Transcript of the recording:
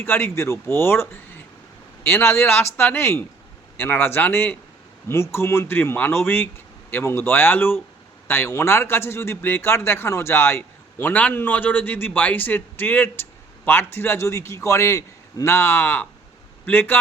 আধিকারিকদের ওপর এনাদের আস্থা নেই। এনারা জানে মুখ্যমন্ত্রী মানবিক এবং দয়ালু, তাই ওনার কাছে যদি প্লেকার্ড দেখানো যায়, ওনার নজরে যদি 22-এর টেট প্রার্থীরা যদি কি করে না প্লেকার্ড।